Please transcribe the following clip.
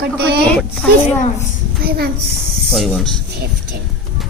5 ones. 5 ones. 5 ones. 15.